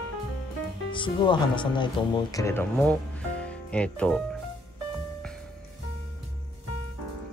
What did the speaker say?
すぐは話さないと思うけれども、